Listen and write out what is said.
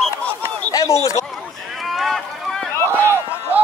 That move was.